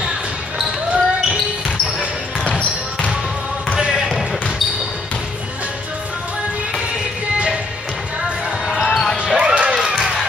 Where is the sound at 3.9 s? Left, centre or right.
Centre.